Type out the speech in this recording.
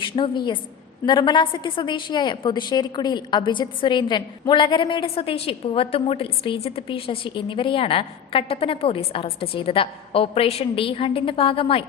Vishnu VS, Nirmala city സ്വദേശിയായ പുതുശ്ശേരിക്കുടിയിൽ അഭിജിത്ത് സുരേന്ദ്രൻ, മുളകരമേട് സ്വദേശി Poovathumoottil Sreejith P Sasi എന്നിവരെയാണ് കട്ടപ്പന പോലീസ് അറസ്റ്റ് ചെയ്തത്. ഓപ്പറേഷൻ ഡി ഹണ്ടിന്റെ ഭാഗമായി